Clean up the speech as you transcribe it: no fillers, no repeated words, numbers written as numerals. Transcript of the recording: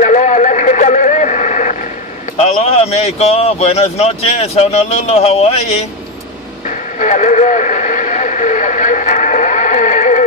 Aloha, Mexico, amigo. Aloha, Mexico. Buenas noches, Honolulu, Hawaii. Amigos.